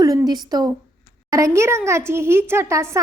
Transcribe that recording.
खुलून दिसतो. नारंगी रंगाची ही छटा.